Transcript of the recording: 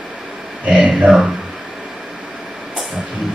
แต่เรา ที่